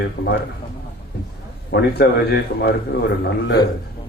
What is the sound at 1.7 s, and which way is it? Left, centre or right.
A man's voice, left.